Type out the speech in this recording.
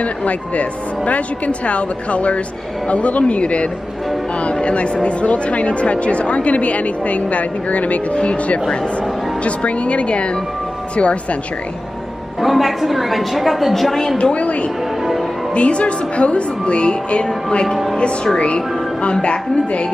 Like this. But as you can tell, the color's a little muted. And like I said, these little tiny touches aren't gonna be anything that I think are gonna make a huge difference. Just bringing it again to our century. Going back to the room and check out the giant doily. These are supposedly in like history, back in the day.